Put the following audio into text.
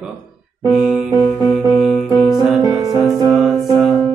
नी नी नी नी नी सा धा सा सा सा।